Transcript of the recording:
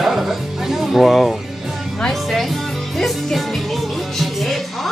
Wow. Nice, eh? This gives me itchy, eh?